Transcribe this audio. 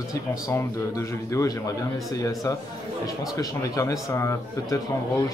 Prototypes ensemble de jeux vidéo et j'aimerais bien m'essayer à ça. Et je pense que Champ des Carnets, c'est peut-être l'endroit où